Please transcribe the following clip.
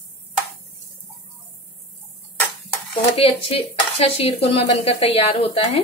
बहुत ही अच्छा शीर खुरमा बनकर तैयार होता है।